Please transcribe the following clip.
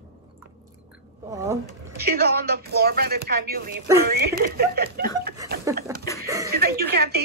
Aw. She's on the floor by the time you leave, Marie. She's like, you can't taste.